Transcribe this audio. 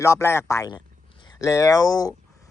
รอบแรกไปเนี่ย แล้ว